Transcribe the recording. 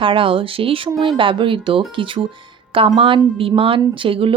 ছাড়াও সেই সময় ব্যবহৃত কিছু কামান, বিমান সেগুলো।